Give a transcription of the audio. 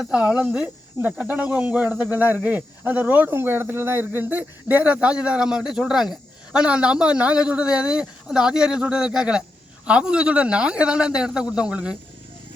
அளந்து இந்த கட்டணம் உங்கள் இடத்துக்கு தான் இருக்குது, அந்த ரோடு உங்கள் இடத்துக்கு தான் இருக்குன்ட்டு நேராக தாசில்தார் அம்மாக்கிட்டே சொல்கிறாங்க. ஆனால் அந்த அம்மா நாங்கள் சொல்கிறது எதையும் அந்த அதிகாரிகள் சொல்கிறத கேட்கல. அவங்க சொல்கிற நாங்கள் தானே அந்த இடத்த கொடுத்தோம் உங்களுக்கு.